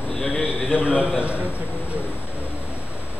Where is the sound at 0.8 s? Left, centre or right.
Right.